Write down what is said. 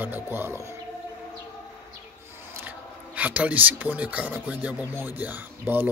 Kwalo, hata lisipoonekana kwenye jambo moja ambalo.